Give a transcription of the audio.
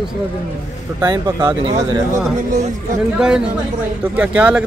दूसरा दिन। तो टाइम पर खाद नहीं मिल रहा? मिलता ही नहीं। तो क्या क्या लगता?